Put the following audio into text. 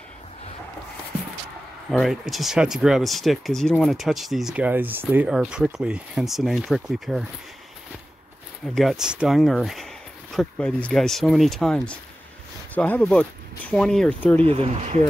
All right, I just had to grab a stick because you don't want to touch these guys. They are prickly, hence the name prickly pear. I've got stung or pricked by these guys so many times. So I have about 20 or 30 of them here.